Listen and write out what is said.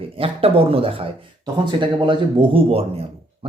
একটা বর্ণ দেখায়, তখন সেটাকে বলা হয় যে বহুবর্ণী আলো।